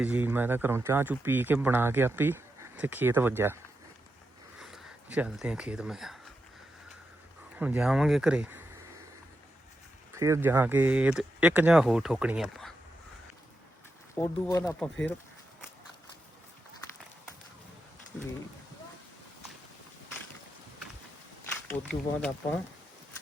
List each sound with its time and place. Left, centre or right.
0.0 s speech: centre
4.6 s speech: centre
7.6 s speech: centre
10.2 s speech: centre
14.2 s speech: centre
21.7 s speech: centre